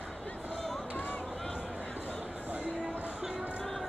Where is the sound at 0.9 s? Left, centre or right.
Left.